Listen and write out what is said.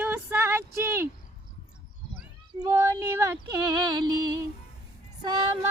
दिवसाची बोली केली. समा.